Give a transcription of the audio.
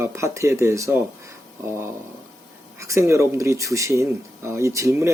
파트에 대해서 학생 여러분들이 주신 이 질문에.